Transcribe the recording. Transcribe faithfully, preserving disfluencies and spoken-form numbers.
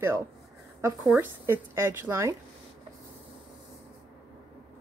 Fill. Of course, it's Edgeline.